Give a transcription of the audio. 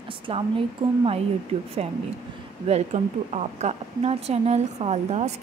अस्सलाम वालेकुम my YouTube family, welcome to आपका अपना चैनल खालदास।